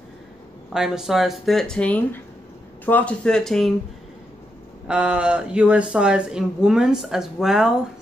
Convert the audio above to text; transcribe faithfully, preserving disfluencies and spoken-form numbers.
I am a size thirteen, twelve to thirteen, uh, U S size in women's as well.